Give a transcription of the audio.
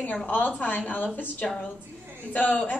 Singer of all time, Ella Fitzgerald. So